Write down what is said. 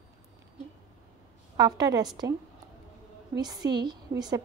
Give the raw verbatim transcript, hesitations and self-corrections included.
After resting, we see we separate.